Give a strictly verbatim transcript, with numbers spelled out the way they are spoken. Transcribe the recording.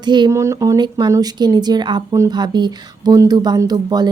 এমন অনেক মানুষকে নিজের আপন ভাবি, বন্ধু বান্ধব বলে।